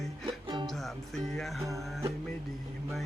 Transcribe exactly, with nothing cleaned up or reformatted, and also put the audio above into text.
คำถามเสียหายไม่ดีไหม